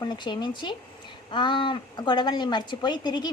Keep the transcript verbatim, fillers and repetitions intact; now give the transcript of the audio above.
క్షమించి గొడవల్ని మర్చిపోయి తిరిగి.